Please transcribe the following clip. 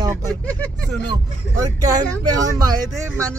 यहाँ पर, सुनो। और कैंप में हम आए थे, मैंने।